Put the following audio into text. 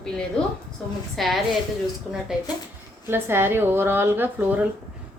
లేదు. సో మీకు శారీ అయితే చూసుకున్నట్టయితే ఇట్లా శారీ ఓవరాల్గా ఫ్లోరల్.